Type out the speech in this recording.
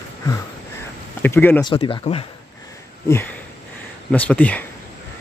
आइपुग्यो नस्पति भएकोमा। नस्पति।